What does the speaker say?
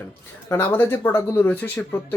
কারণ আমাদের যে প্রোডাক্টগুলো রয়েছে সে প্রত্যেক।